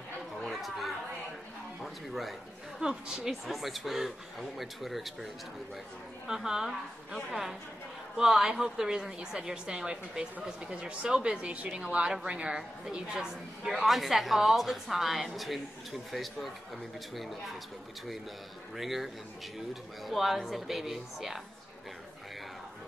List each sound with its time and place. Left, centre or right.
0.4 s chatter: centre
1.8 s a sound: centre
2.8 s a woman's voice: centre
18.8 s a woman's voice: centre